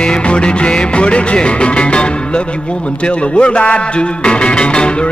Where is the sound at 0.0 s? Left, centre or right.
Left.